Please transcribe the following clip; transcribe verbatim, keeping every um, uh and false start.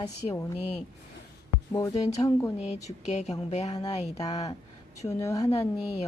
하시오니 모든 천군이 주께 경배하나이다. 주는 하나님.